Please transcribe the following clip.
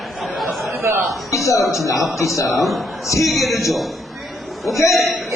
맞습니다. 앞뒷사람 친다, 앞뒷사람. 세 개를 줘. 오케이?